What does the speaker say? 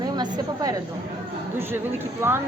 У нас все попереду. Дуже великі плани.